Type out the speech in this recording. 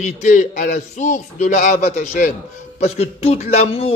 Vérité à la source de la Ahavat Hashem. Parce que tout l'amour